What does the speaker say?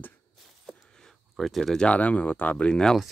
Porteira de arame, eu vou estar abrindo ela.